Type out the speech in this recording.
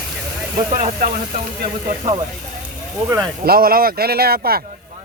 257, 57 રૂપિયા, 258. લાવો લાવો, થેલી લાવ આપા.